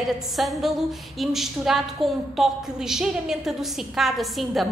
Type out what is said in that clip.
De sândalo e misturado com um toque ligeiramente adocicado assim da